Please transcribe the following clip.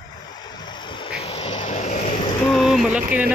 Oh, malaki na.